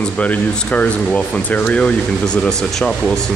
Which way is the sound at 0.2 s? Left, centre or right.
Centre.